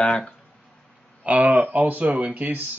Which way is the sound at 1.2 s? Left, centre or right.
Right.